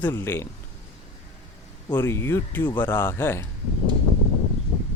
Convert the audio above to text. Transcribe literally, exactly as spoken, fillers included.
ஒரு யூடியூபராக.